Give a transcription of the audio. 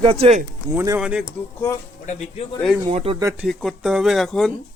ঠিক আছে, মনে অনেক দুঃখ, এই মোটরটা ঠিক করতে হবে এখন।